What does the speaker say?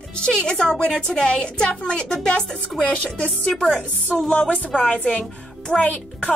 She is our winner today. Definitely the best squish, the super slowest rising, bright,